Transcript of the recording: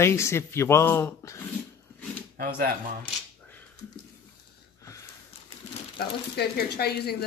Face if you want. How's that, Mom? That looks good. Here, try using